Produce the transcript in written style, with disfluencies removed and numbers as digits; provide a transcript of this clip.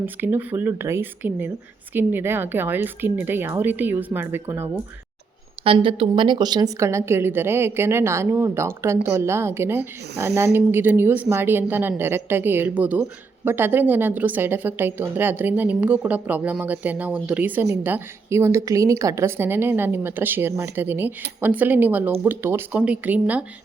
Skin full dry skin, ಇದು skin ಇದೆ, ಹಾಗೆ ಆಯಿಲ್ ಸ್ಕಿನ್ ಇದೆ. ಯಾವ ರೀತಿ ಯೂಸ್ ಮಾಡಬೇಕು ನಾವು ಅಂತ ತುಂಬಾ ಕ್ವಶನ್ಸ್ಗಳನ್ನ ಕೇಳಿದ್ದಾರೆ. ಏಕೆಂದರೆ ನಾನು ಡಾಕ್ಟ್ರ್ ಅಂತೂ ಅಲ್ಲ, ಹಾಗೆಯೇ ನಾನು ನಿಮ್ಗೆ ಇದನ್ನು ಯೂಸ್ ಮಾಡಿ ಅಂತ ನಾನು ಡೈರೆಕ್ಟಾಗಿ ಹೇಳ್ಬೋದು. ಬಟ್ ಅದರಿಂದ ಏನಾದರೂ ಸೈಡ್ ಎಫೆಕ್ಟ್ ಆಯಿತು ಅಂದರೆ ಅದರಿಂದ ನಿಮಗೂ ಕೂಡ ಪ್ರಾಬ್ಲಮ್ ಆಗುತ್ತೆ ಅನ್ನೋ ಒಂದು ರೀಸನಿಂದ ಈ ಒಂದು ಕ್ಲಿನಿಕ್ ಅಡ್ರೆಸ್ನೇ ನಾನು ನಿಮ್ಮ ಹತ್ರ ಶೇರ್ ಮಾಡ್ತಾಯಿದ್ದೀನಿ. ಒಂದ್ಸಲ ನೀವು ಅಲ್ಲಿ ಹೋಗ್ಬಿಟ್ಟು ತೋರಿಸ್ಕೊಂಡು ಈ ಕ್ರೀಮ್ನ.